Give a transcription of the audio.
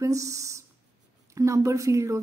Number field of